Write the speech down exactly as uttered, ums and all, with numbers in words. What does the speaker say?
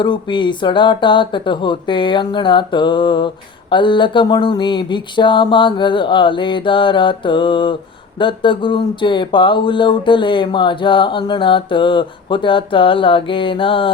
रूपी सडा टाकत होते अंगणात. अल्लक म्हणून भिक्षा मागत आले दारात. दत्तगुरूंचे पाऊल उठले माझ्या अंगणात, होत्याचा लागेना.